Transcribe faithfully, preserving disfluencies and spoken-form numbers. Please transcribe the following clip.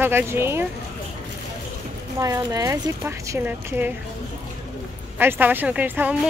Salgadinho, maionese e partir, né? Porque a gente tava achando que a gente tava muito.